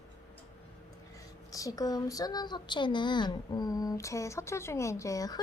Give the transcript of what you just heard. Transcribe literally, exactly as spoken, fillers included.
지금 쓰는 서체는 음, 제 서체 중에 이제.